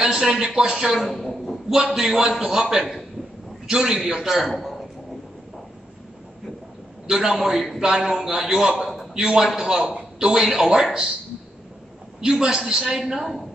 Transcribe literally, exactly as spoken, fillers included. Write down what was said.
Answering the question, what do you want to happen during your term? Duna mo'y plano nga you have, you want to have to win awards? You must decide now.